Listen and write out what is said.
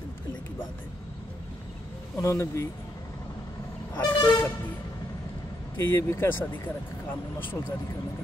दिन पहले की बात है, उन्होंने भी हाथ खड़े कर दिए कि ये विकास अधिकारी का काम है मस्टरोल जारी करने का।